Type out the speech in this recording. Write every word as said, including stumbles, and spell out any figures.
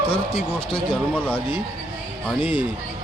तर ती गोष्ट जन्माला आली आणि.